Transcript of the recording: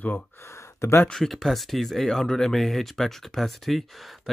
Well. The battery capacity is 800 mAh battery capacity.